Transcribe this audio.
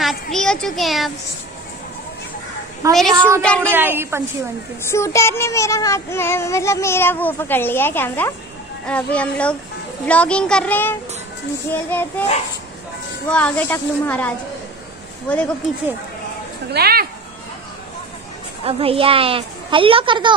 हाथ फ्री हो चुके हैं अब। मेरे शूटर ने पंछी बन के, शूटर ने मेरा हाथ मतलब मेरा वो पकड़ लिया है कैमरा। और अभी हम लोग व्लॉगिंग कर रहे हैं, खेल रहे थे। वो आगे टकलू महाराज, वो देखो पीछे। अब भैया आए हैं, हेलो कर दो।